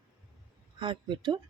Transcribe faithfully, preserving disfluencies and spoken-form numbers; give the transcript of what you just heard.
ಹಾಕಿಬಿಟ್ಟು.